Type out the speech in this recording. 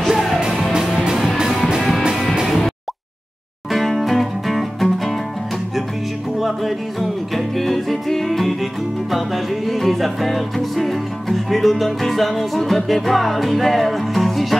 Depuis que je cours après, disons, quelques étés, des tout partagés, des affaires poussées. Mais l'automne qui s'annonce, faudrait prévoir l'hiver. Si